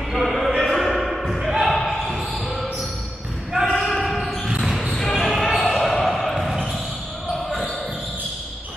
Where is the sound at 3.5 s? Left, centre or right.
Centre.